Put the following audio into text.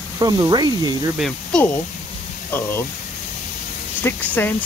From the radiator being full of sticks and